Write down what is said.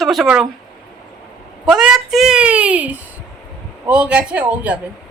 বসে পড়ো। কোথায় যাচ্ছিস? ও গেছে, ও যাবে।